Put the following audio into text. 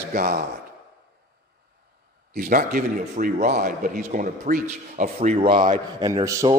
God. He's not giving you a free ride, but he's going to preach a free ride. And there's so